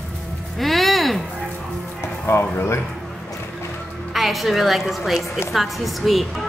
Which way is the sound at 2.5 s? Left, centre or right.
Left.